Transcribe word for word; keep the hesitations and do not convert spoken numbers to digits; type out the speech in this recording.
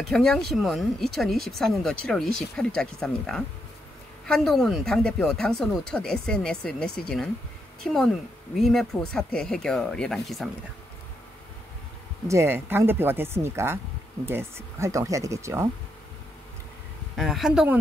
경향신문 이천이십사 년도 칠월 이십팔일자 기사입니다. 한동훈 당대표 당선 후 첫 에스엔에스 메시지는 팀원 위메프 사태 해결이라는 기사입니다. 이제 당대표가 됐으니까 이제 활동을 해야 되겠죠. 한동훈.